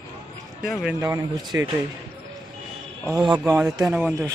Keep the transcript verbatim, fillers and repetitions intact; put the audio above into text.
যাই হোক, বৃন্দাবনে ঘুরছি, এটাই অভাগ্য আমাদের, তাই না বন্ধুরা?